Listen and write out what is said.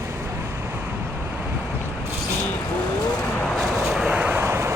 Si Boom.